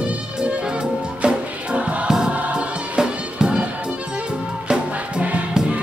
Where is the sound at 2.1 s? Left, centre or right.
Centre.